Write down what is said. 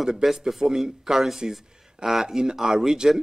Of the best performing currencies in our region.